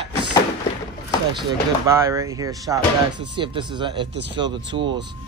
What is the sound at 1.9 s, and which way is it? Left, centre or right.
Speech, centre.